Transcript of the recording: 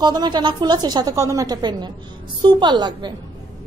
কদম একটা নাকফুল আছে, সাথে কদম একটা পেন্ডেন্ট, সুপার লাগবে।